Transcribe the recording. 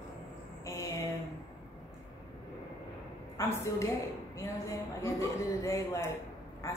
And I'm still gay. You know what I'm saying? Like, at the end of the day, like, I